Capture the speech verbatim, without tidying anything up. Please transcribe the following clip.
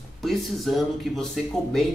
Precisando que você comente.